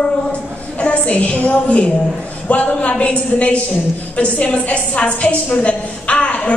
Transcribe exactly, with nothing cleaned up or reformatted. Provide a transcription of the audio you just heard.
And I say, hell yeah. Why limit my being to the nation? But to say I must exercise patience, remember that I am a